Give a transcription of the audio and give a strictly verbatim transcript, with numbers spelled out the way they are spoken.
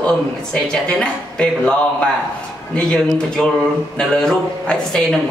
អឹមសេចេះទេណាពេលប្រឡងបាទនេះយើងបញ្យល់នៅលើរូបហើយសរសេរនឹង។